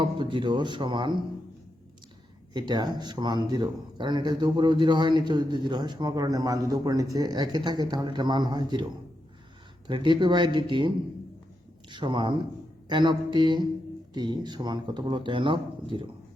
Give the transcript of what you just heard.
Of zero সমান এটা সমান জিরো, কারণ এটা যদি উপরেও জিরো হয়, নিচেও যদি জিরো হয়, সমাকলনের মান যদি উপরে নিচে একই থাকে, তাহলে এটা মান হয় জিরো। তাহলে DP by DT সমান N of T, টি সমান কত বলতো? N of zero.